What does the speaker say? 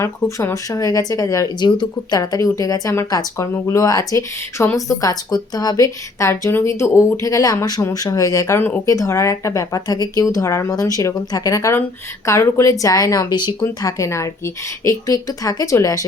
খুব সমস্যা হয়ে গেছে, যেহেতু খুব তাড়াতাড়ি উঠে গেছে, আমার কাজকর্মগুলো আছে, সমস্ত কাজ করতে হবে, তার জন্য কিন্তু ও উঠে গেলে আমার সমস্যা হয়ে যায়। কারণ ওকে ধরার একটা ব্যাপার থাকে, কেউ ধরার মতন সেরকম থাকে না, কারণ কারোর কোলে যায় না, বেশিক্ষণ থাকে না আর কি, একটু একটু থাকে চলে আসে।